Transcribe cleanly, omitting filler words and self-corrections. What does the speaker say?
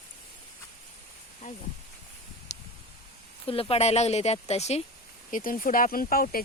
आहे का? फुलं पडायला लागले ते आत्ताशी. इथून पुढं आपण पावट्या.